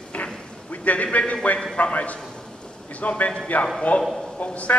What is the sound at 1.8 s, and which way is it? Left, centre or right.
A man's voice, left.